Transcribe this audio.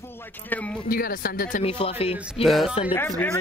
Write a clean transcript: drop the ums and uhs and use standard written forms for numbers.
You gotta send it to me, Fluffy. You gotta send it to me.